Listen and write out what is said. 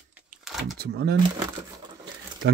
Kommt zum anderen. Dann